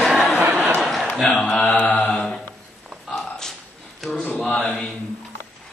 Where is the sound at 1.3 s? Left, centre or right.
Centre.